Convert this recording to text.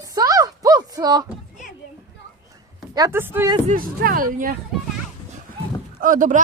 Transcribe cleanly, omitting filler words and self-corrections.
Co? Po co? Nie wiem. Ja testuję zjeżdżalnię. O, dobra.